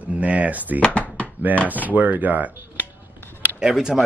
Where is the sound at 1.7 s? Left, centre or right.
Right.